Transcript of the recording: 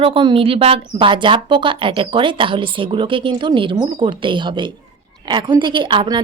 রকম মিলিবাগ বা জাপ পোকা অ্যাটাক করে তাহলে সেগুলোকে কিন্তু নির্মূল করতেই হবে। এখন থেকে আপনাদের।